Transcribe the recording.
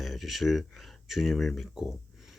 주실 주님을 믿고.